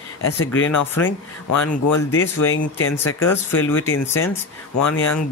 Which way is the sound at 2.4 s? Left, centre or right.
Left.